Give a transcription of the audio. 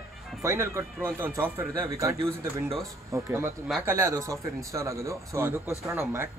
Final cut pro ಅಂತ ಒಂದು software ಇದೆ. We can't use the Windows. ಮತ್ತು ಮ್ಯಾಕಲ್ಲೇ ಅದು ಸಾಫ್ಟ್ವೇರ್ ಇನ್ಸ್ಟಾಲ್ ಆಗೋದು. ಸೊ ಅದಕ್ಕೋಸ್ಕರ ನಾವು ಮ್ಯಾಕ್.